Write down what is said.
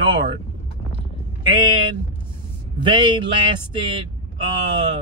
Yard, and they lasted.